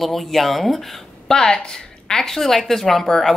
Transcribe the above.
Little young, but I actually like this romper. I